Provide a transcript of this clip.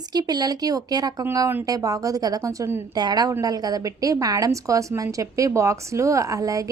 పిల్లలకి ఒకే రకంగా ఉంటే బాగోదు కదా, కొంచెం తేడా ఉండాలి కదా. పెట్టి మేడమ్స్ కోసం అని చెప్పి బాక్సులు అలాగే.